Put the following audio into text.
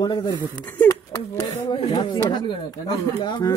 సరిపోతుంది.